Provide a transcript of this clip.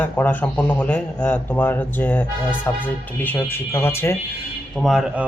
করা সম্পন্ন হলে তোমার যে সাবজেক্ট বিষয়ক শিক্ষক আছে তোমার।